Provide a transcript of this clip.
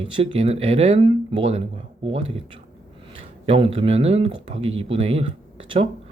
즉 얘는 ln 뭐가 되는 거야? 5가 되겠죠. 0 넣으면은 곱하기 2분의 1. 그쵸?